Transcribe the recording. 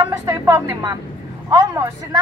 Στο υπόμνημα. Όμως,